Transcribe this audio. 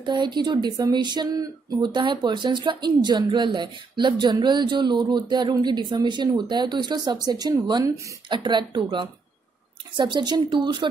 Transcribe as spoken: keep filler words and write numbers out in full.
है कि जो डिफेमेशन होता है पर्सन्स का इन जनरल है, मतलब जनरल जो लोग होते हैं अगर उनकी डिफेमेशन होता है तो इसका sub section one attract होगा। Sub section two उसका।